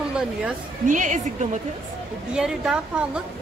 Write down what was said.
Kullanıyoruz. Niye ezik domates? Diğeri daha pahalı.